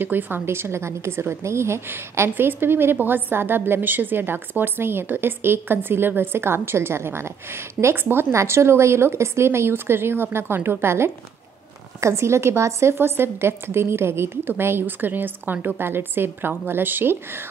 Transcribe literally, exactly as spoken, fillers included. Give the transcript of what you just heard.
कोई फाउंडेशन लगाने की ज़रूरत नहीं है। एंड फेस पे भी मेरे बहुत ज़्यादा ब्लेमिशेस या डार्क स्पॉट्स नहीं है, तो इस एक कंसीलर भर से काम चल जाने वाला है। नेक्स्ट बहुत नेचुरल होगा ये लुक, इसलिए मैं यूज़ कर रही हूँ अपना contour palette. Concealer के बाद सिर्फ और सिर्फ डेप्थ देनी रह गई थी, तो मैं यूज़ कर रही हूँ इस कॉन्टूर पैलेट से ब्राउन वाला शेड।